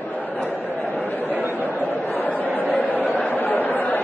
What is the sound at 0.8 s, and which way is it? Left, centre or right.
Chatter, left.